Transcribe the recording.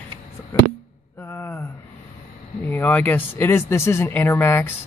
You know, I guess it is. This is an Enermax.